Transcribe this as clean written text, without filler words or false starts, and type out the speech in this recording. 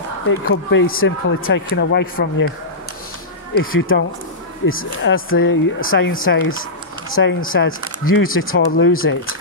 It could be simply taken away from you if you don't. It's, as the saying says, use it or lose it.